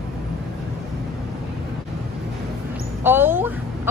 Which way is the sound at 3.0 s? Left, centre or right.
Centre.